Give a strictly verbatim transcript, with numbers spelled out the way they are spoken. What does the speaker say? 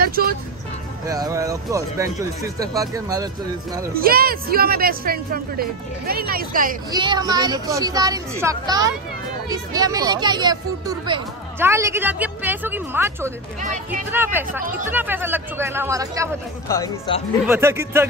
चोत। Yeah, well, of course. Bencho is sister fucker, mother is mother. Yes, you are my best friend from today. Very nice guy. ये हमारी, she's our instructor. इस ये हमें लेके आई है food tour पे। जहाँ लेके जाती है पैसों की माँ चोद देती है। इतना पैसा, इतना पैसा लग चुका है ना हमारा, क्या बताएं। भाई साहब नहीं पता कितना।